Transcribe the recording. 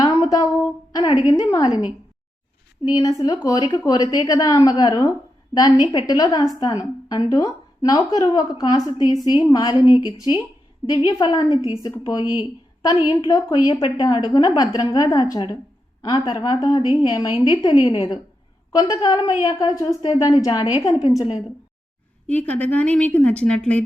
అమ్ముతావు అని అడిగింది మాలిని. నేనసలు కోరిక కోరితే కదా అమ్మగారు, దాన్ని పెట్టెలో దాస్తాను అంటూ నౌకరు ఒక కాసు తీసి మాలినీకిచ్చి దివ్య ఫలాన్ని తీసుకుపోయి తన ఇంట్లో కొయ్య పెట్టె అడుగున భద్రంగా దాచాడు. ఆ తర్వాత అది ఏమైంది తెలియలేదు. కొంతకాలం అయ్యాక చూస్తే దాని జాడే కనిపించలేదు. ఈ కథ కానీ మీకు నచ్చినట్లయితే.